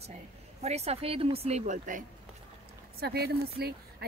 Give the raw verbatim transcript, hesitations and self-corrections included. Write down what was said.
है। और ये सफ़ेद मुसली बोलते हैं, सफ़ेद मुसली।